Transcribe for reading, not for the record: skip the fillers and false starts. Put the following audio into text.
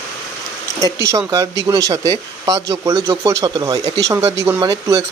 একটি সংখ্যার দ্বিগুণের সাথে 5 যোগ করলে যোগফল 17 হয়। একটি সংখ্যার দ্বিগুণ মানে 2x।